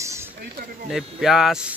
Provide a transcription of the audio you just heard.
नै पियास।